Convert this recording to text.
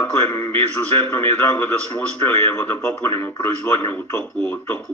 Tako je, izuzetno mi je drago da smo uspeli, evo, da popunimo proizvodnju u toku.